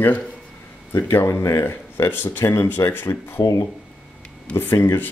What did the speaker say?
That go in there. That's the tendons that actually pull the fingers.